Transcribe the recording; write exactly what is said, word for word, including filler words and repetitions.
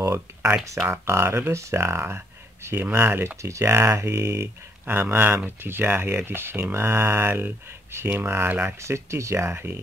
عكس عقارب الساعة، شمال اتجاهي، أمام اتجاه يدي الشمال، شمال عكس اتجاهي.